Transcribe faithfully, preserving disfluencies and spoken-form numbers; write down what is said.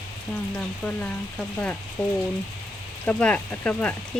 ช่างดำก็ล้างกระบะปูน กระบะกระบะที่